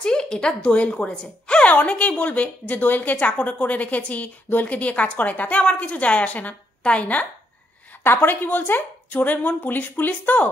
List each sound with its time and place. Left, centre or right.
0.0 s a woman's voice: centre
8.0 s speech: left